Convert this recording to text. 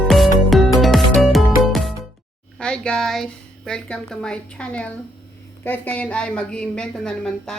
Hi guys! Welcome to my channel. Guys, ngayon ay mag-iimbento na naman tayo.